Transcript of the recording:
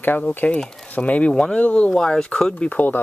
Out okay. So maybe one of the little wires could be pulled out.